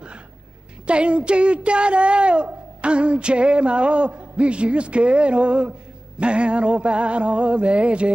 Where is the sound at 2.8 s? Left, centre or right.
Right.